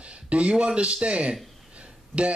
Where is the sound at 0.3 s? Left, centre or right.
Right.